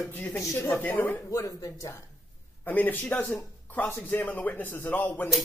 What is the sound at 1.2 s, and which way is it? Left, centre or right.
Speech, left.